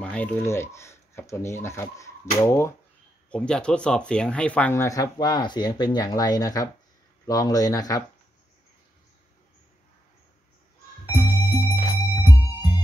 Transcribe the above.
มาให้เรื่อยๆครับตัวนี้นะครับ เดี๋ยว ผมจะทดสอบเสียงให้ฟังนะครับ ว่าเสียงเป็นอย่างไรนะครับ ลองเลยนะครับ